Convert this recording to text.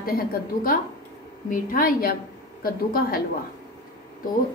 हैं कद्दू का मीठा या कद्दू का हलवा। तो।